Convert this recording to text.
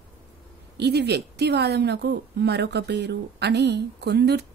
ఇది వ్యక్తివాదమునకు మరొక పేరు అని కుందుర్తి.